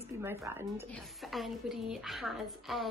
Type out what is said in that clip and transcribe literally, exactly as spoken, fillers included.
Be my friend. If anybody has